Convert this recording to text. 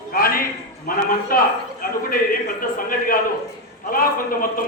కానీ మనమంతా అనుకుంటే ఇదేం పెద్ద సంగతి కాదు. అలా కొంత మొత్తం.